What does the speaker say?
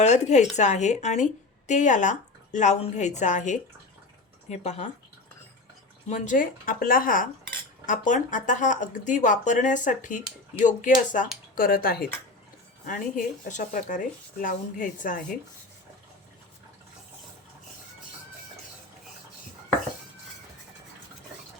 हळद घ्यायचं आहे आणि ते याला लावून घ्यायचं आहे. हे पहा, म्हणजे आपला हा आपण आता हा अगदी वापरण्यासाठी योग्य असा करत आहेत आणि हे अशा प्रकारे लावून घ्यायचं आहे.